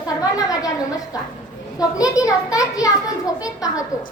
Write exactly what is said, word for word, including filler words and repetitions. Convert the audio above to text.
सर्वांना माझा नमस्कार. स्वप्ने ती नसतात जी आपण झोपेत पाहतो.